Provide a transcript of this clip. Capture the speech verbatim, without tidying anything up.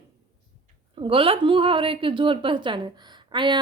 ગલત મુહાવરે કી જોડ પહચાને. અહીંયા.